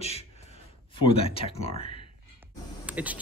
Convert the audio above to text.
For that Tekmar. It's